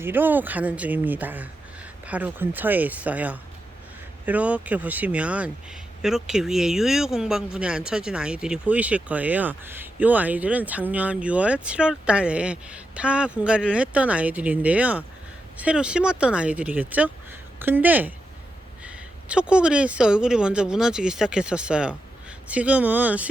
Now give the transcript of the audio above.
위로 가는 중입니다. 바로 근처에 있어요. 이렇게 보시면 이렇게 위에 유유공방분에 앉혀진 아이들이 보이실 거예요. 이 아이들은 작년 6월, 7월 달에 다 분갈이를 했던 아이들인데요. 새로 심었던 아이들이겠죠? 근데 초코그레이스 얼굴이 먼저 무너지기 시작했었어요. 지금은.